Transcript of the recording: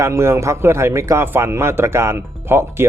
การเมืองพรรคเพื่อไทยไม่กล้าฟันมาตรการ เพราะเกี่ยว